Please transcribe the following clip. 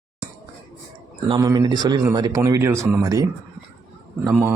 நம்ம முன்னாடி சொல்லியிருந்த மாதிரி, போன வீடியோவில் சொன்ன மாதிரி, நம்ம.